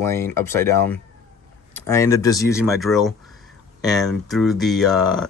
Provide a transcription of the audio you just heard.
Laying upside down. I ended up just using my drill and through the